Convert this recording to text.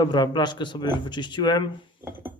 Dobra, blaszkę sobie już wyczyściłem.